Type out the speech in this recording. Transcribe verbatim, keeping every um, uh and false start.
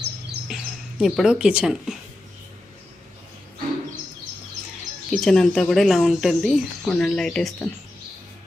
ఇప్పుడు kitchen kitchen అంతా కూడా ఇలా ఉంటుంది. ఉండండి, లైట్ వేస్తాను.